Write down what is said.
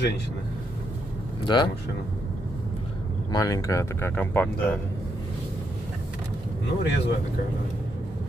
Женщина. Да? Машина. Маленькая такая, компактная. Да. Ну, резвая такая, да.